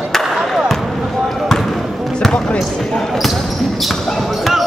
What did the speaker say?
Isa pa, Chris.